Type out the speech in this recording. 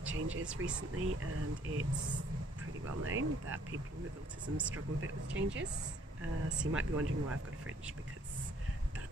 Changes recently, and it's pretty well known that people with autism struggle a bit with changes. So you might be wondering why I've got a fringe, because that